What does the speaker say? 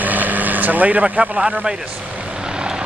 It's a lead of a couple of hundred metres.